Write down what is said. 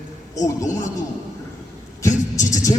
너무나도 진짜.